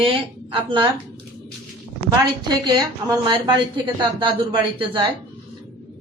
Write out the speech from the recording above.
আপনার বাড়ির থেকে, আমার মায়ের বাড়ির থেকে তার দাদুর বাড়িতে যায়।